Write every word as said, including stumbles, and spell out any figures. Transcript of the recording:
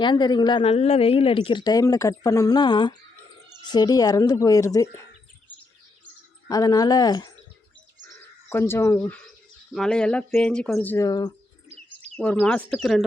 ஏன் தெரியுங்களா? நல்லா வெயில் அடிக்கிற டைமில் கட் பண்ணோம்னா செடி இறந்து போயிடுது. அதனால் கொஞ்சம் மழையெல்லாம் பேஞ்சு கொஞ்சம் ஒரு மாதத்துக்கு ரெண்டு.